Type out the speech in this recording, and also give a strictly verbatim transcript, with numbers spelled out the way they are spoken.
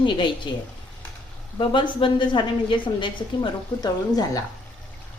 निघायची आहे. बबल्स बंद झाले म्हणजे समजायचं की मरुक्कू तळून झाला.